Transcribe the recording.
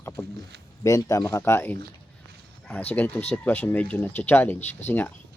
Makapagbenta, makakain. Sa ganitong sitwasyon medyo na-challenge kasi nga.